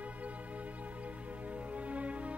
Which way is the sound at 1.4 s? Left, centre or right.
Right.